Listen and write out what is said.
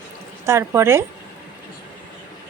তারপরে।